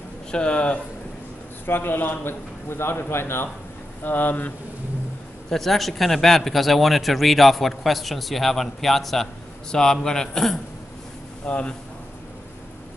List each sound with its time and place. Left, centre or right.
0.3 s speech: centre
1.7 s a man's voice: left
4.0 s a man's voice: left
5.5 s a man's voice: centre
11.4 s speech: centre